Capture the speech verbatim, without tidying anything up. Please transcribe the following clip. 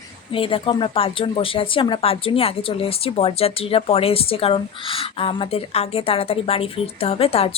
এই দেখো আমরা পাঁচজন বসে আছি, আমরা পাঁচজনই আগে চলে এসেছি, বরযাত্রীরা পরে এসছে, কারণ আমাদের আগে তাড়াতাড়ি বাড়ি ফিরতে হবে তার।